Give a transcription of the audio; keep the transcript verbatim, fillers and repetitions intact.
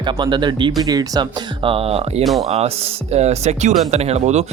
ಯಾಕಪ್ಪ ಅಂತಂದರೆ D B T it's ಏನು ಸೆಕ್ಯೂರ್ ಅಂತಲೇ ಹೇಳ್ಬೋದು.